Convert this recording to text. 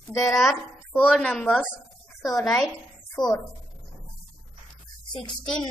There are 4 numbers, so write 4. 16.